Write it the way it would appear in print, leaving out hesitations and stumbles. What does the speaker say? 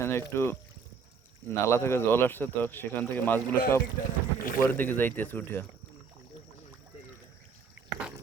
এখানে একটু নালা থেকে জল আসছে, তো সেখান থেকে মাছগুলো সব উপরের দিকে যাইতেছে উঠে।